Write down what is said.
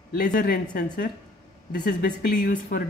Laser range sensor. This is basically used for